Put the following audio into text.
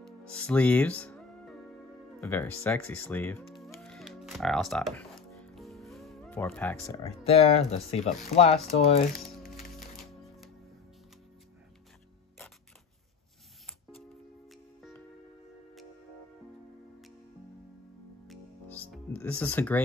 Sleeves. A very sexy sleeve. All right, I'll stop. 4 packs set right there. Let's sleeve up Blastoise. This is a great